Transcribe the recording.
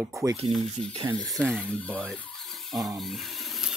Quick and easy kind of thing, but.